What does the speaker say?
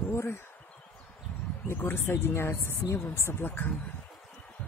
Горы. И горы соединяются с небом, с облаками.